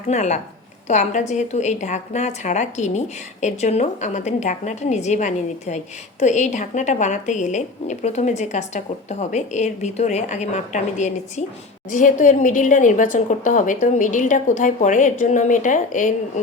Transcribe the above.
ঢাকনালা। তো আমরা যেহেতু এই ঢাকনা ছাড়া কিনি, এর জন্য আমাদের ঢাকনাটা নিজেই বানিয়ে নিতে হয়। তো এই ঢাকনাটা বানাতে গেলে প্রথমে যে কাজটা করতে হবে, এর ভিতরে আগে মাপটা আমি দিয়ে নিচ্ছি। যেহেতু এর মিডিলটা নির্বাচন করতে হবে, তো মিডিলটা কোথায় পড়ে এর জন্য আমি এটা এর